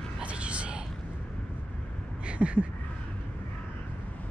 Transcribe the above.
What did you see?